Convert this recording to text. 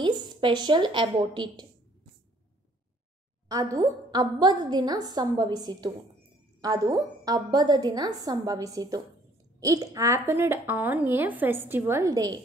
Is special about it? ಅದು ಹಬ್ಬದ ದಿನ ಸಂಭವಿಸಿತು. ಅದು ಹಬ್ಬದ ದಿನ ಸಂಭವಿಸಿತು. It happened on a festival day.